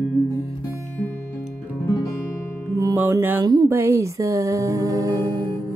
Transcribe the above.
Màu nắng bây giờ.